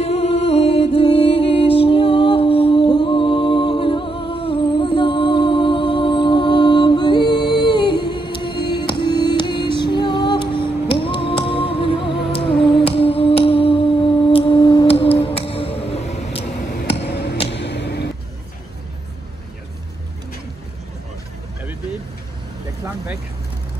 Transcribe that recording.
Вийди шлях погляда, вийди шлях погляда. RBB, der Klang weg.